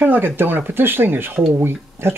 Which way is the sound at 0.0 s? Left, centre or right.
Right.